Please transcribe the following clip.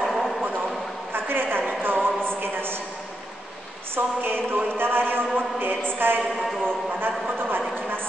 本舗の隠れた御顔を見つけ出し、尊敬といたわりを持って仕えることを学ぶことができます。